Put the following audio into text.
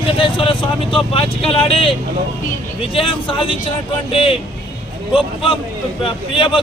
వెంకటేశ్వర స్వామితో పాచికలాడి విజయం సాధించినటువంటి గొప్ప ప్రియ.